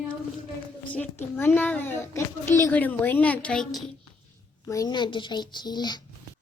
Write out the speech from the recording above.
City મનાવે કેટલી ઘડી મહિના જ રાખી, મહિના જ રાખી લે.